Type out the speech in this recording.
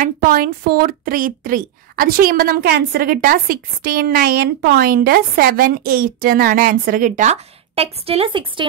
1.433. അത് ചെയ്യുമ്പോൾ നമുക്ക് ആൻസർ കിട്ടുക 69.78 എന്നാണ് ആൻസർ കിട്ടുക. ടെക്സ്റ്റിൽ 69.